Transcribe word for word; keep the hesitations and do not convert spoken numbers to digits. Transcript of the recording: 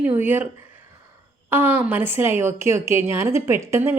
New year. ആ, മനസ്സിലായി. Okay okay, ഞാനത് പെട്ടെന്ന്.